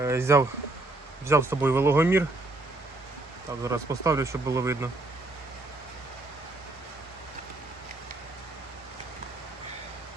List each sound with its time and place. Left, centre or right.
0.0 s speech: centre
3.6 s speech: centre